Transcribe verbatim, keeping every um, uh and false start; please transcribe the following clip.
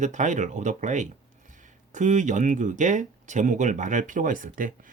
The title of the play. 그 연극의 제목을 말할 필요가 있을 때.